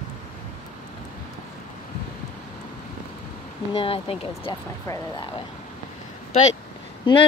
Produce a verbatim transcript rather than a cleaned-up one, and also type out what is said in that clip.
No, I think it was definitely further that way. But none.